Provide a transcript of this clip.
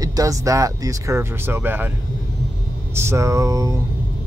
It does that, these curves are so bad. So.